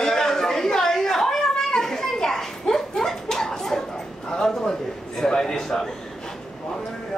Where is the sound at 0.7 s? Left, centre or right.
Centre.